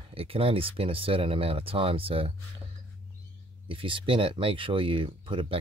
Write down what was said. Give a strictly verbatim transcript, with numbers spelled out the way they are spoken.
It can only spin a certain amount of time, so if you spin it, make sure you put it back.